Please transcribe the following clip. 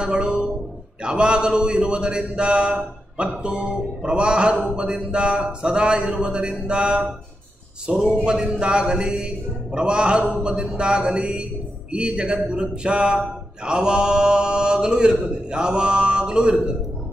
ಯಾವಾಗಲೂ ಇರುವುದರಿಂದ ಮತ್ತು ಪ್ರವಾಹ ರೂಪದಿಂದ ಸದಾ ಇರುವುದರಿಂದ ಸ್ವರೂಪದಿಂದಾಗಲಿ ಪ್ರವಾಹ ರೂಪದಿಂದಾಗಲಿ ಈ ಜಗದ್ವೃಕ್ಷ ಯಾವಾಗಲೂ ಇರ್ತದೆ, ಯಾವಾಗಲೂ ಇರ್ತದೆ.